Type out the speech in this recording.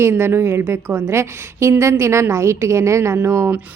ಇಂದನೂ ಹೇಳಬೇಕು ಅಂದರೆ, ಹಿಂದಿನ ದಿನ ನೈಟ್ಗೆ ನಾನು.